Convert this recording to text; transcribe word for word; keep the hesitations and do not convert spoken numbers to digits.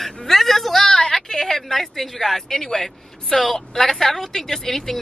This is why I can't have nice things, you guys. Anyway, so like I said, I don't think there's anything.